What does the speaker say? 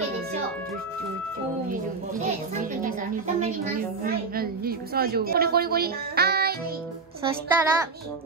でしょう。で、3分経ったら固まります。コリコリコリ。はーい。そしたら。